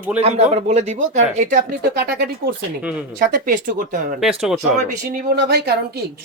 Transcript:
আমরা আবার বলে দিব, কারণ এটা আপনি তো কাটাকাটি করছেনই, সাথে পেস্টও করতে হবে। পেস্টও করতে হবে। সময় বেশি নিব না ভাই, কারণ কি?